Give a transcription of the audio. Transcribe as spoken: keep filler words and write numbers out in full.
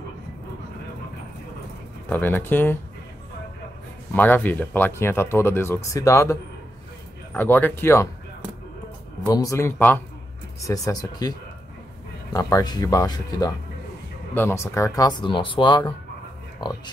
Tá vendo aqui? Maravilha, a plaquinha tá toda desoxidada. Agora aqui, ó, vamos limpar esse excesso aqui na parte de baixo aqui da, da nossa carcaça, do nosso aro. Ó,